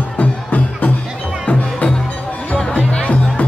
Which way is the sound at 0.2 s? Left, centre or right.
Left.